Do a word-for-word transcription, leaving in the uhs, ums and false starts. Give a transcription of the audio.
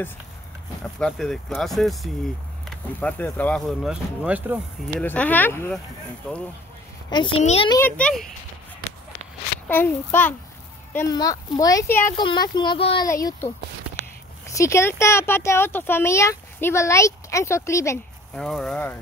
Aparte de clases y, y parte de trabajo de nuestro, nuestro y él es el que Ajá. me ayuda en todo. En sí, mira, mi gente. En, pa, voy a decir algo más nuevo de YouTube. Si quieres estar parte de otra familia, leave a like and suscriben. All right.